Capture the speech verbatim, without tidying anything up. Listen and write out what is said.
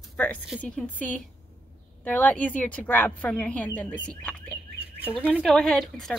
first, because you can see they're a lot easier to grab from your hand than the seed packet. So we're gonna go ahead and start.